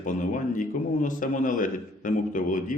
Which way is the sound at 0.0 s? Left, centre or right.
Left.